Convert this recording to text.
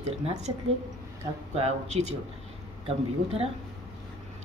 14 лет, как учитель компьютера.